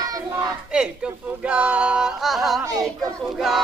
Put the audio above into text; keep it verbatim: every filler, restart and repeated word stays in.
एक फुगा, आहा एक फुगा.